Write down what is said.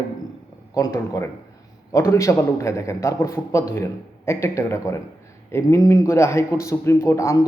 Control করেন। Autorickshaw পারলে উঠায় দেখেন, তারপর ফুটপাত ধরেন, একটা একটা করে করেন। এই মিনমিন করে high court, supreme court আন্দোলন।